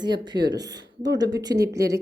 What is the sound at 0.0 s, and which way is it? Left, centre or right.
Speech, centre.